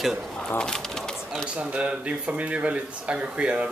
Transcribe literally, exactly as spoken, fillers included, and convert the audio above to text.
Kul. Ja. Alexander, din familj är väldigt engagerad.